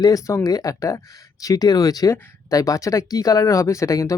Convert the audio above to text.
এর সঙ্গে একটা ছিটে রয়েছে, তাই বাচ্চাটা কী কালারের হবে সেটা কিন্তু।